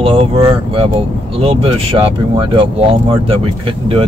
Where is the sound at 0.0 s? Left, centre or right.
Right.